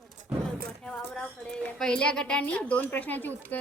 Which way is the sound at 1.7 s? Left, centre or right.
Centre.